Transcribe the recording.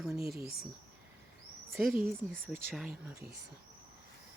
Вони різні. Це різні, звичайно, різні.